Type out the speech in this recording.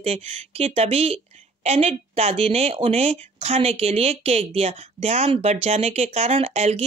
थे कि तभी एनिड दादी ने उन्हें खाने के लिए केक दिया। ध्यान बढ़ जाने के कारण एल्गी।